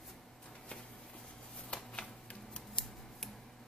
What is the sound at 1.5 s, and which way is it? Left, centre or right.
Scissors, left.